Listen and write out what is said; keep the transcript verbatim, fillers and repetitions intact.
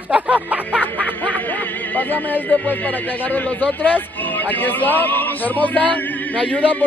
Pásame este pues para que agarren los otros. Aquí está, hermosa. Me ayuda por